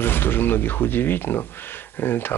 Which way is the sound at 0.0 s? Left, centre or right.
Left.